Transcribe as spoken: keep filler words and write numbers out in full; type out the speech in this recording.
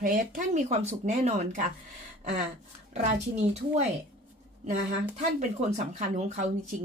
Empress ท่านมีความสุขแน่นอนค่ะ ราชินีถ้วย นะคะท่านเป็นคนสำคัญของเขาจริง